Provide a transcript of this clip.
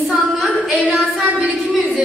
İnsanlığın evrensel birikimi.